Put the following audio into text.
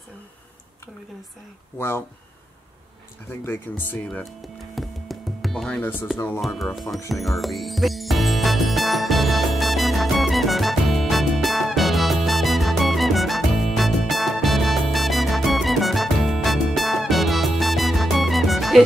So, what are we going to say? Well, I think they can see that behind us is no longer a functioning RV.